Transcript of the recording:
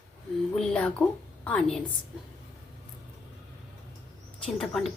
ఉల్లాకు, onions, చింతపండు.